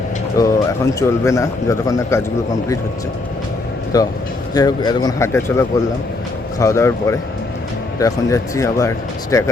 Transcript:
তো এখন চলবে না যতক্ষণ না কাজগুলো কমপ্লিট হচ্ছে। তো যাই হোক, এতক্ষণ হাঁটা চলা করলাম খাওয়া দাওয়ার পরে। তো এখন যাচ্ছি আবার স্ট্যাকার।